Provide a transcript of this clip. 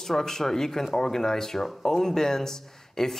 Structure, you can organize your own bins. If